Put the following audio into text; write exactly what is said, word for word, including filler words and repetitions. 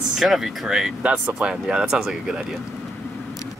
Gonna be great. That's the plan. Yeah, that sounds like a good idea.